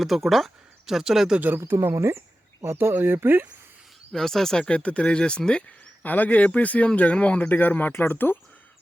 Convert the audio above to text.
కూడా చర్చలు అయితే జరుపుతున్నామని ఏపీ వ్యవసాయ శాఖ అయితే తెలియజేసింది. అలాగే ఏపీ సీఎం జగన్మోహన్ రెడ్డి గారు మాట్లాడుతూ,